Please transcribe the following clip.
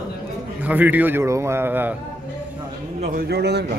ویډیو جوړوم هغه. موږ خو جوړه نه کړه.